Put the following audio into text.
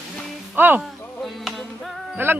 Oh. Nalang.